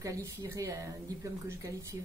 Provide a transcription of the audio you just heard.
Qualifierais, un diplôme que je qualifierais.